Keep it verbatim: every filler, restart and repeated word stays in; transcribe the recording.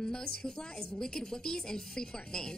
Most hoopla is Wicked Whoopies in Freeport, Maine.